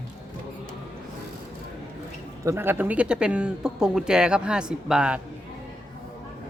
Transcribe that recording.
ส่วนมากตรงนี้ก็จะเป็นพวกพวงกุญแจครับ50 บาท